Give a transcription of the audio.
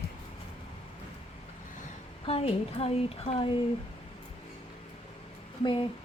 ไพ่ไทยไทย เม